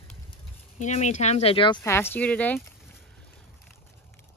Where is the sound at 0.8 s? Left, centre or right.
Left; by 2.6 s centre.